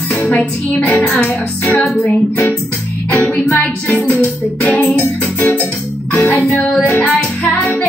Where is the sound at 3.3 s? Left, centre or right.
Left.